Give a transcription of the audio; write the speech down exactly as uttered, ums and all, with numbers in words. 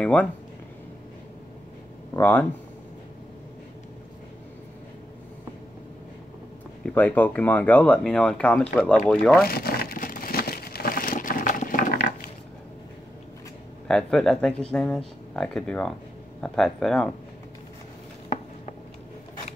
One. Ron. If you play Pokemon Go, let me know in the comments what level you are. Padfoot, I think his name is. I could be wrong. Not Padfoot, I don't.